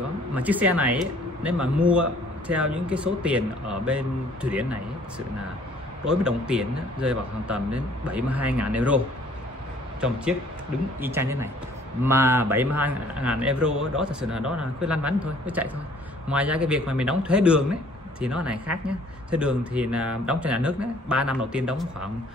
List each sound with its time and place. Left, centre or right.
0.3 s speech: centre
6.0 s a man's voice: centre